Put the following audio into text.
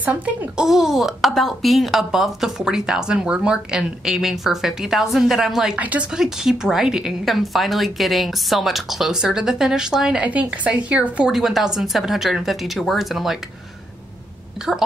Something about being above the 40,000 word mark and aiming for 50,000 that I'm like, I just want to keep writing. I'm finally getting so much closer to the finish line, I think, because I hear 41,752 words and I'm like, you're